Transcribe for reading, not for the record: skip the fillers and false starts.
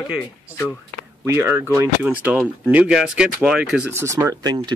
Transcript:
Okay, so we are going to install new gaskets. Why? Because it's a smart thing to